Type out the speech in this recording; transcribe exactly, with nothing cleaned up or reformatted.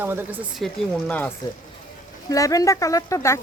আমাদের কাছে সেটিং ওড়না আছে। ল্যাভেন্ডার কালারটা।